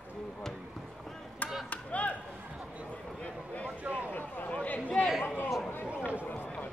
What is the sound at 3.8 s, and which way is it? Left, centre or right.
Speech, right.